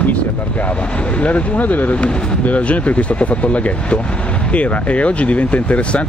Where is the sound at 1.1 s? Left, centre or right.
Left.